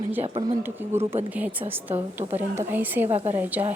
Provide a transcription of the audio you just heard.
म्हणजे आपण म्हणतो की गुरुपद घ्यायचं असतं तोपर्यंत काही सेवा करायच्या.